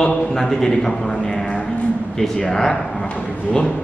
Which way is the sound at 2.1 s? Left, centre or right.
Centre.